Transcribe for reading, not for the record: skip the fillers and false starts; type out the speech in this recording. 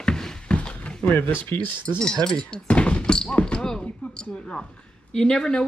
We have this piece. This is heavy. Whoa. He pooped through a rock. You never know.